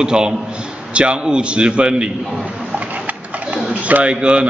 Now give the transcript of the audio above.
同，将物质分离。帅哥。